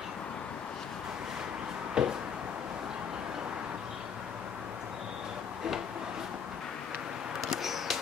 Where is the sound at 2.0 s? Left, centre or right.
Centre.